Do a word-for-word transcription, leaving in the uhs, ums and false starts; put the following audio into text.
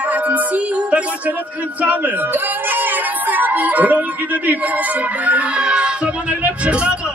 Tak właśnie rozkręcamy. Rolling in the Deep. Sama najlepsza dla was.